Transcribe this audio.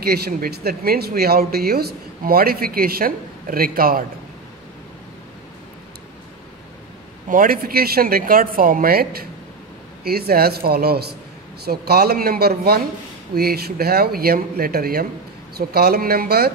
Bits. That means we have to use modification record. Modification record format is as follows. So column number 1 we should have M, letter M. So column number